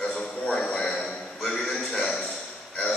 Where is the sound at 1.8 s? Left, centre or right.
Centre.